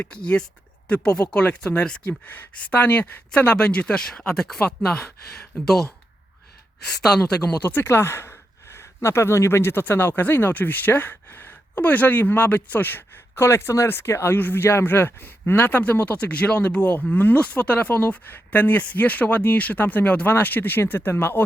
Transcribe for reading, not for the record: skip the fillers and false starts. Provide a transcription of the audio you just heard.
Jest typowo kolekcjonerskim stanie. Cena będzie też adekwatna do stanu tego motocykla. Na pewno nie będzie to cena okazyjna oczywiście, no bo jeżeli ma być coś kolekcjonerskie, a już widziałem, że na tamten motocykl zielony było mnóstwo telefonów, ten jest jeszcze ładniejszy, tamten miał 12 tysięcy, ten ma